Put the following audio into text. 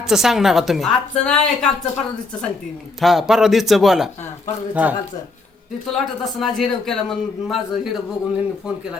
आजचं सांग नका तुम्ही. आजचं नाही, कालचं, परवा दिवसचं सांगते मी. हा, परवा दिवसचं बोला. हा, परवा दिवसचं, कालचं. ते तुला वाटत असं आज हिडव केला म्हणून माझं हिडव बघून ह्यांनी फोन केला.